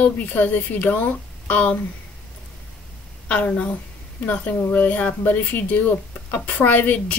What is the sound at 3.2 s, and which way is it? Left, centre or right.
A woman's voice, left.